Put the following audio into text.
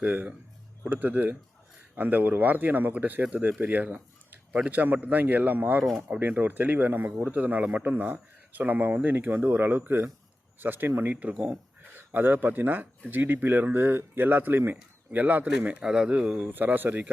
கொடுத்தது, அந்த ஒரு வார்த்தையை நம்மக்கிட்ட சேர்த்தது பெரியார் தான். படித்தா மட்டும்தான் இங்கே எல்லாம் மாறும் அப்படின்ற ஒரு தெளிவை நமக்கு கொடுத்ததுனால மட்டும்தான் ஸோ நம்ம வந்து இன்றைக்கி வந்து ஓரளவுக்கு சஸ்டெயின் பண்ணிகிட்ருக்கோம். அதாவது பார்த்திங்கன்னா ஜிடிபியிலேருந்து எல்லாத்துலேயுமே அதாவது சராசரி.